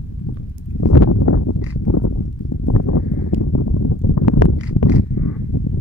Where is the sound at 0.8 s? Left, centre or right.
Left.